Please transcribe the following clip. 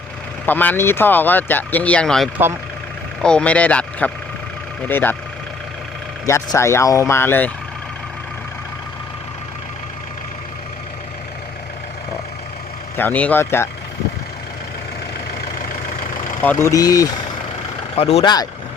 ประมาณนี้ท่อก็จะเอียงๆหน่อยเพราะ โอ้ไม่ได้ดัดครับ ไม่ได้ดัด ยัดใส่เอามาเลย แถวนี้ก็จะ พอดูดี พอดูได้